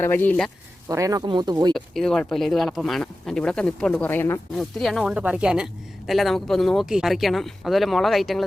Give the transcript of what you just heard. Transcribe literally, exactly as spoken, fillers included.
വഴിയില്ല. കുറേ എണ്ണമൊക്കെ മൂത്ത് പോയി. ഇത് കുഴപ്പമില്ല, ഇത് എളുപ്പമാണ്. കണ്ട് ഇവിടെയൊക്കെ നിപ്പുണ്ട് കുറേ എണ്ണം. അങ്ങനെ ഒത്തിരി എണ്ണം ഉണ്ട് പറിക്കാൻ. ഇതെല്ലാം നമുക്കിപ്പോൾ ഒന്ന് നോക്കി പറിക്കണം. അതുപോലെ മുളക് ഐറ്റങ്ങൾ.